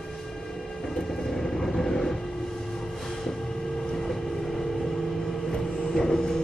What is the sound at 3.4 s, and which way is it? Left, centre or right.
Vehicle, centre.